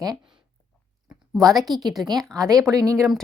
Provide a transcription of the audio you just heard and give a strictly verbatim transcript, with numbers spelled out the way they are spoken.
இருக்கேன், வதக்கிக்கிட்டு இருக்கேன். அதே போல் நீங்களும்.